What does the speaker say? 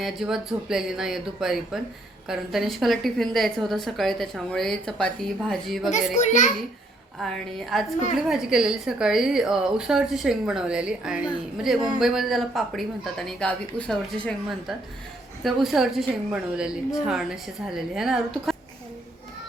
अजिबात झोपलेली नाही आहे दुपारी पण, कारण तनिष्काला टिफिन द्यायचं होतं सकाळी, त्याच्यामुळे चपाती भाजी वगैरे केली. आणि आज कुठली भाजी केलेली सकाळी? उसावरची शेंग बनवलेली. आणि म्हणजे मुंबईमध्ये त्याला पापडी म्हणतात आणि गावी उसावरची शेंग म्हणतात. तर उसावरची शेंग बनवलेली, छान अशी झालेली आहे ना. तू.